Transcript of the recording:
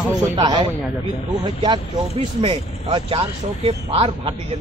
होता है कि 2024 में 400 के पार भारतीय जनता।